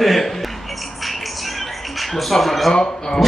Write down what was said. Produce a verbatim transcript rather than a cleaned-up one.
What's up, my dog? Uh,